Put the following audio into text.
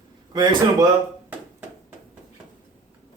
그럼 x는 뭐야?